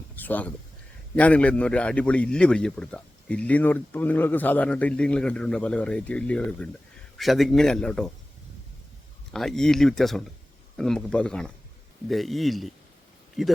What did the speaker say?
സ്വാഗതം. ഞാൻ നിങ്ങളെ ഇന്നൊരു അടിപൊളി ഇല്ലി പരിചയപ്പെടുത്താം. ഇല്ലി എന്ന് പറയുമ്പോൾ നിങ്ങൾക്ക് സാധാരണയായിട്ട് ഇല്ലി നിങ്ങൾ കണ്ടിട്ടുണ്ട്, പല വെറൈറ്റി ഇല്ലികളൊക്കെ ഉണ്ട്. പക്ഷെ അതിങ്ങനെയല്ല കേട്ടോ. ഈ ഇല്ലി വ്യത്യാസമുണ്ട്, നമുക്കിപ്പോൾ അത് കാണാം. ഇതേ ഈ ഇല്ലി, ഇത്.